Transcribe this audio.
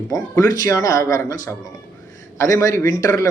குளிர்ச்சியான ஆகாரங்கள் சாப்பிடுவோம். அதே மாதிரி வின்டரில்.